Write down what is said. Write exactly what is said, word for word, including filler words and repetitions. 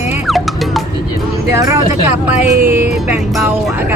เดี๋ยวเราจะกลับไปแบ่งเบาอากาศ.